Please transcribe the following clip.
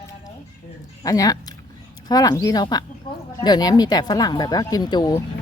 อันเนี้ย ฝรั่งขี้นกอ่ะ เดี๋ยวนี้มีแต่ฝรั่งแบบว่ากิมจู